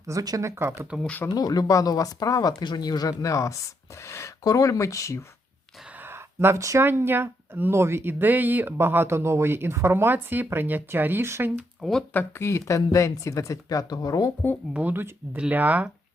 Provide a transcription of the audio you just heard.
З ученика, тому що, ну, люба нова справа, ти ж у ній вже не ас. Король мечів. Навчання, нові ідеї, багато нової інформації, прийняття рішень. От такі тенденції 25-го року будуть для.